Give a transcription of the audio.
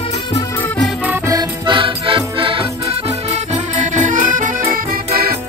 (no speech)